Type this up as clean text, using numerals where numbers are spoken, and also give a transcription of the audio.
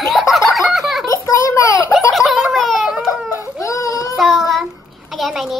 Disclaimer! Disclaimer! So, again, my name